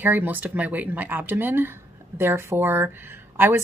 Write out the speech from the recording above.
Carry most of my weight in my abdomen. Therefore, I was